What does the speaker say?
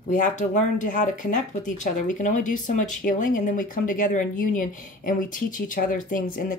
We have to learn how to connect with each other. We can only do so much healing, and then we come together in union and we teach each other things in the